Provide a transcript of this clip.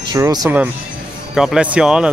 Jerusalem. God bless you all.